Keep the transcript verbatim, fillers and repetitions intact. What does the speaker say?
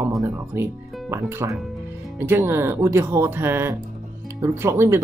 របស់អ្នកទាំងអស់គ្នាបានខ្លាំង។ អញ្ចឹងឧទាហរណ៍ថារូបត្លុកនេះមាន